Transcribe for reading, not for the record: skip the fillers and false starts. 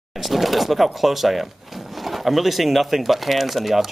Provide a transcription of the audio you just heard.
Look at this. Look how close I am. I'm really seeing nothing but hands and the object.